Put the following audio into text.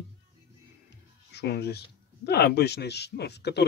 Что он здесь? Да, обычный, ну, который.